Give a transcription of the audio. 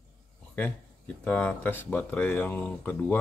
Oke, kita tes baterai yang kedua.